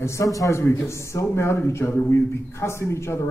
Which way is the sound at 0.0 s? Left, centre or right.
Left.